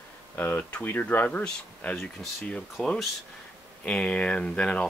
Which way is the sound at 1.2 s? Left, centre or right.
Centre.